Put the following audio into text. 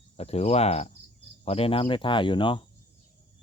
ก็ถือว่า พอได้น้ำได้ท่าอยู่เนาะ